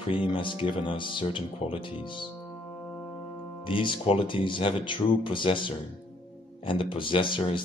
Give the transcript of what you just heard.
Supreme has given us certain qualities. These qualities have a true possessor, and the possessor is